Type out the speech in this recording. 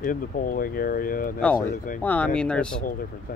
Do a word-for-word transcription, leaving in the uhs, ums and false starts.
In the polling area and that Oh, sort of thing. That- well, I mean, there's- that's a whole different thing.